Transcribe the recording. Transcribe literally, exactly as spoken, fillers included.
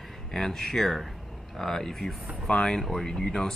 and share uh, if you find or you know.